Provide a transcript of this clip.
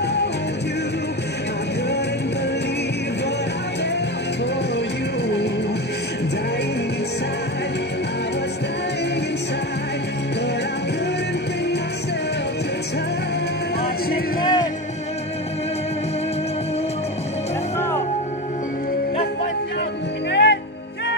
You. I couldn't believe what I felt for you. Dying inside, I was dying inside, but I couldn't bring myself to touch you. Let's go. Last one shot. Inhale.